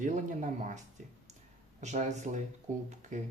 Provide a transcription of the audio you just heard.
Поділені на масті: жезли, кубки.